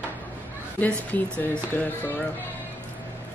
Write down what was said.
This pizza is good for real.